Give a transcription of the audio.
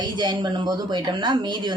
Join பண்ணும்போதும் போயிட்டோம்னா மீதி.